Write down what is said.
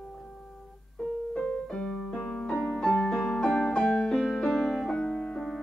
(no speech)